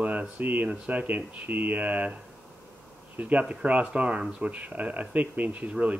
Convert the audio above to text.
See in a second, she's got the crossed arms, which I think means she's really